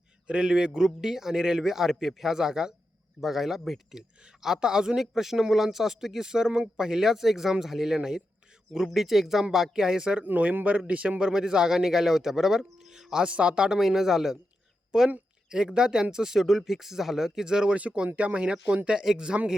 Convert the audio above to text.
Railway group D आणि railway RPF ह्या जागा बघायला भेटतील. आता अजून एक प्रश्न मुलांचा असतो की सर, मग पहिल्याच एक्झाम झालेल्या नाहीत, ग्रुप डीची एक्झाम बाकी आहे सर, नोव्हेंबर डिसेंबरमध्ये जागा निघाल्या होत्या, बरोबर? आज 7-8 महिनं झालं, पण एकदा त्यांचं शेड्यूल फिक्स झालं की दरवर्षी कोणत्या महिन्यात कोणत्या एक्झाम.